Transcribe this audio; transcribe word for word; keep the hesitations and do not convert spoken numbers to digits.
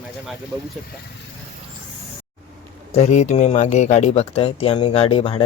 माझ्या मागे बघू शकता. तरी तुम्ही मागे गाडी बघताय, ती आम्ही गाडी भाड्या.